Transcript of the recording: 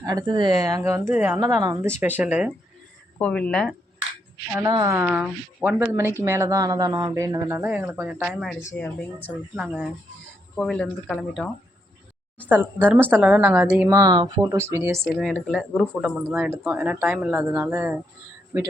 அடுத்தது அங்கே வந்து அன்னதானம் வந்து ஸ்பெஷலு கோவிலில். ஆனால் 9 மணிக்கு மேலே தான் அன்னதானம் அப்படின்னதுனால எங்களுக்கு கொஞ்சம் டைம் ஆகிடுச்சி அப்படின்னு சொல்லிட்டு நாங்கள் கோவிலேருந்து கிளம்பிட்டோம். தர்மஸ்தலாவில் நாங்கள் அதிகமாக ஃபோட்டோஸ் வீடியோஸ் எதுவும் எடுக்கலை. குரூப் ஃபோட்டோ மட்டும் தான் எடுத்தோம். ஏன்னா டைம் இல்லாததுனால. விட்டு.